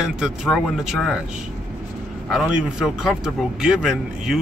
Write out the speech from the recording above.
To throw in the trash. I don't even feel comfortable giving